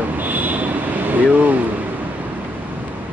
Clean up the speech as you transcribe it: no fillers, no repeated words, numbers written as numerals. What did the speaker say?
Yun.